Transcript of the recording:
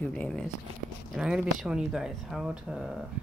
Name is, and I'm going to be showing you guys how to.